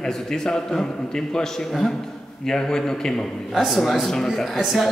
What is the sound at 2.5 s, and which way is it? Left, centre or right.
Speech, centre.